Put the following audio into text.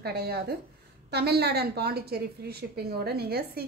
கிடையாது. Tamil Nadu and Pondicherry free ஷிப்பிங்கோட நீங்கள்.